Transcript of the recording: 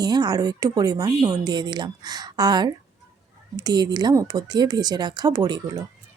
আরও একটু পরিমাণ নুন দিয়ে দিলাম, আর দিয়ে দিলাম ওপর দিয়ে ভেজে রাখা বড়িগুলো।